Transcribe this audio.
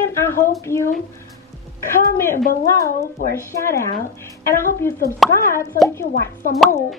And I hope you comment below for a shout out, and I hope you subscribe so you can watch some more.